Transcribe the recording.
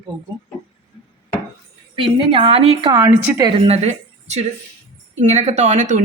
പോകും. പിന്നെ ഞാൻ ഈ കാണിച്ചു തരുന്നത് ഇങ്ങനെയൊക്കെ തോനെ തുണി.